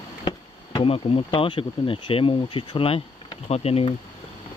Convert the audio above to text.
Cũng mà cũng một to sẽ cũng tên này chế mua chỉ cho lại họ tiền.